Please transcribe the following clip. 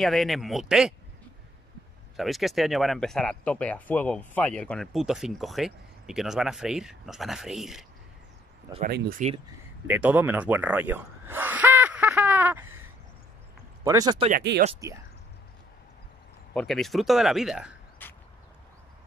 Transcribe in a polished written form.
ADN mute. ¿Sabéis que este año van a empezar a tope, a fuego, on fire con el puto 5G? Y que nos van a freír? Nos van a freír. Nos van a inducir de todo menos buen rollo. Por eso estoy aquí, hostia. Porque disfruto de la vida.